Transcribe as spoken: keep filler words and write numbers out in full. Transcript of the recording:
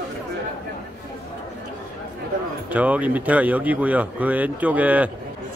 저기 밑에가 역이고요. 그 왼쪽에.